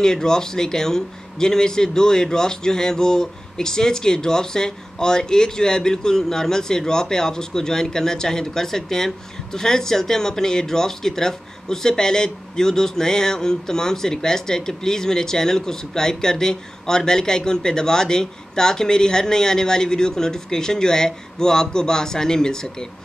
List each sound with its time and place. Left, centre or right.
0.0 s a man's voice: centre